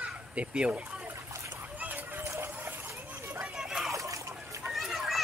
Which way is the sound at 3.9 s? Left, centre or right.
Right.